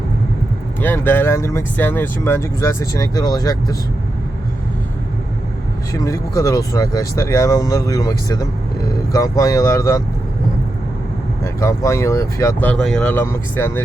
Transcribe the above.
Yani değerlendirmek isteyenler için bence güzel seçenekler olacaktır. Şimdilik bu kadar olsun arkadaşlar. Yani ben bunları duyurmak istedim. Kampanyalardan, yani kampanyalı fiyatlardan yararlanmak isteyenler